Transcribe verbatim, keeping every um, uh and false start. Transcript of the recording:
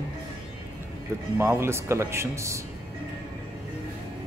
With marvelous collections.